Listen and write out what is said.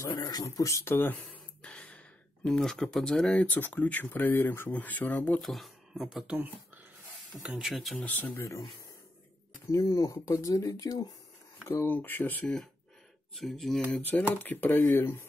Заряжено. Пусть тогда немножко подзарядится, включим, проверим, чтобы все работало, а потом окончательно соберем. Немного подзарядил колонку, сейчас я соединяю от зарядки, проверим.